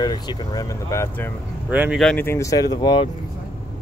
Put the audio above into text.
They're keeping Rem in the bathroom. Rem, you got anything to say to the vlog?